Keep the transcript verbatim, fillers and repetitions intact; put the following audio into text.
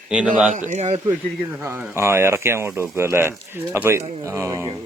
ഇതിന്റെ നാക്ക്. അതിനകത്ത് വെച്ചിരിക്കുന്ന സാധനം. ആ, ഇറക്കി അങ്ങോട്ട് വെക്കും അല്ലേ? അപ്പൊ ആ.